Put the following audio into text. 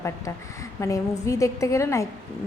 ব্যাপারটা, মানে মুভি দেখতে গেলে না।